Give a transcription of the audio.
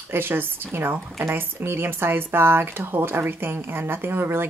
It's just, you know, a nice medium-sized bag to hold everything, and nothing will really